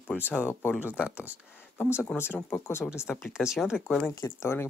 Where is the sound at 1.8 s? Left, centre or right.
Left.